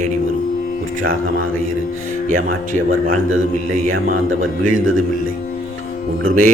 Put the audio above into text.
தேடி வரும். உற்சாகமாக இரு. ஏமாற்றியவர் வாழ்ந்ததும் இல்லை, ஏமாந்தவர் வீழ்ந்ததும் இல்லை. ஒன்றுமே.